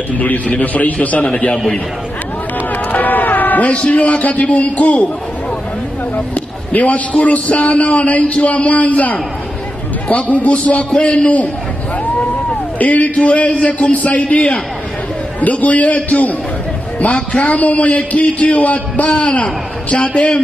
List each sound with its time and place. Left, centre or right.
0.2 s a man's voice: left
1.2 s a man's voice: left
2.9 s a sound: left
3.6 s a man's voice: left
6.1 s a sound: left
6.9 s a man's voice: left
12.7 s a man's voice: left
13.1 s a man's voice: left
17.1 s a man's voice: left
17.5 s a man's voice: left